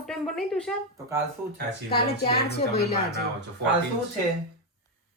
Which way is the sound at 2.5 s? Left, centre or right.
Left.